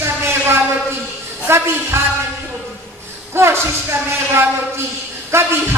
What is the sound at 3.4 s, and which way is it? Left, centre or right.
Speech, right.